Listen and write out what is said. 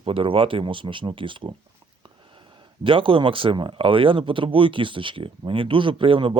Подарувати йому смачну кістку. Дякую, Максиме, але я не потребую кісточки. Мені дуже приємно.